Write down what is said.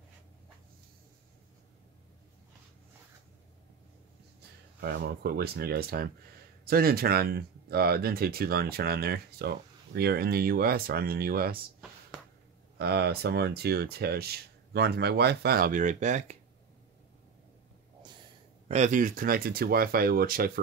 Alright, I'm gonna quit wasting your guys' time. So it didn't turn on, it didn't take too long to turn on there. So we are in the US, or I'm in the US. So I'm going to attach, go onto my Wi-Fi, I'll be right back. Right, if you're connected to Wi-Fi, it will check for